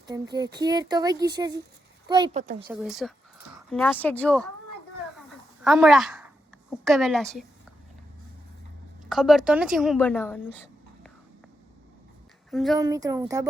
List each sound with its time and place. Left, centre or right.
0.1 s speech: centre
2.6 s a woman's voice: centre
5.6 s a woman's voice: centre
9.0 s a woman's voice: centre
12.5 s a woman's voice: centre
12.7 s speech: centre